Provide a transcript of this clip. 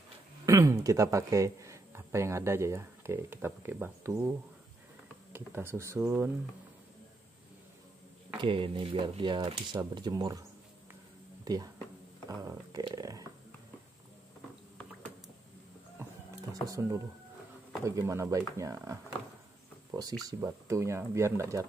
Kita pakai apa yang ada aja ya. Oke, kita pakai batu, kita susun. Oke, ini biar dia bisa berjemur nanti ya. Oke, kita susun dulu bagaimana baiknya posisi batunya biar tidak jatuh.